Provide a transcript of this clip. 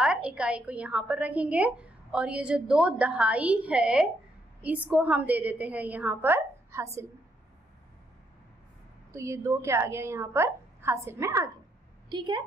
इकाई को यहाँ पर रखेंगे और ये जो 2 दहाई है इसको हम दे देते हैं यहाँ पर हासिल में। तो ये 2 क्या आ गया यहाँ पर हासिल में आ गया, ठीक है।